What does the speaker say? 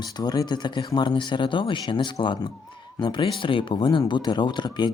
Створити таке хмарне середовище нескладно. На пристрої повинен бути роутер 5.